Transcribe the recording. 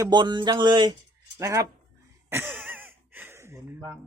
บ่นจังเลยนะครับ บ่นบ้าง